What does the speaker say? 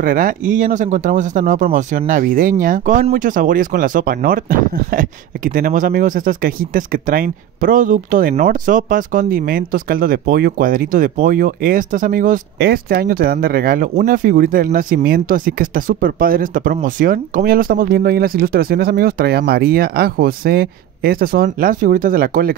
Herrera y ya nos encontramos esta nueva promoción navideña con muchos sabores con la sopa Knorr. Aquí tenemos, amigos, estas cajitas que traen producto de Knorr, sopas, condimentos, caldo de pollo, cuadrito de pollo. Estas, amigos, este año te dan de regalo una figurita del nacimiento, así que está súper padre esta promoción. Como ya lo estamos viendo ahí en las ilustraciones, amigos, trae a María, a José. Estas son las figuritas de la colección.